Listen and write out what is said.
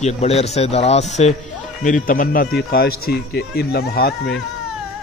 एक बड़े अरसे दराज से मेरी तमन्ना थी, ख्वाहिश थी कि इन लम्हात में।